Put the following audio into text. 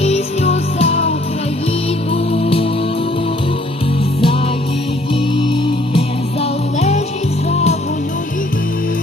Пісню за Україну, за її незалежність, за волю її.